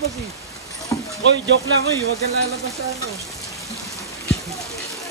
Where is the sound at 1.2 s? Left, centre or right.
Right.